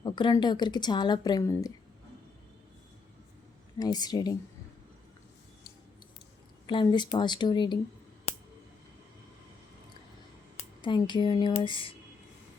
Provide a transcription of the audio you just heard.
ఒకరంటే ఒకరికి చాలా ప్రేమ ఉంది. Nice reading. Claim this positive reading. Thank you, universe.